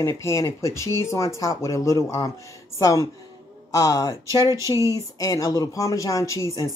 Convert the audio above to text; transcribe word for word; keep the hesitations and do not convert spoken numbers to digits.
In a pan and put cheese on top with a little um some uh cheddar cheese and a little Parmesan cheese and